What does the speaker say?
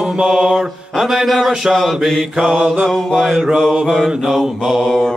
More, and I never shall be called a wild rover no more.